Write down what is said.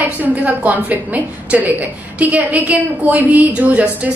से उनके साथ कॉन्फ्लिक्ट में चले गए, ठीक है। लेकिन कोई भी जो जस्टिस